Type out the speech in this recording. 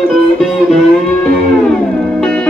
(no speech)